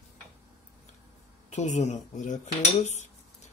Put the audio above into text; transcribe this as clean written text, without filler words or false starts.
Tuzunu bırakıyoruz.